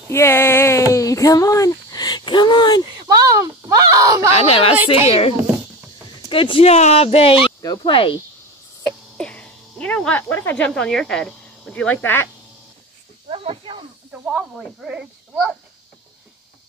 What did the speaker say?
Yay! Come on. Come on. Mom! Mom! I know, I see her. Good job, babe. Go play. You know what? What if I jumped on your head? Would you like that? Look, the wobbly bridge. Look.